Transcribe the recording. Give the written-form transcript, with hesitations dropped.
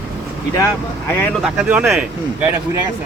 এটা আয়া এলো ধাক্কা দিয়ে অনে গাড়িটা ঘুরে গেছে।